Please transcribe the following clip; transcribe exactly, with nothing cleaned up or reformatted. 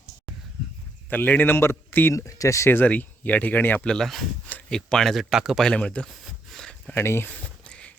तर लेणी नंबर तीनच्या शेजारी या ठिकाणी आपल्याला एक पाण्याचं टाकं पाहायला मिळतं आणि.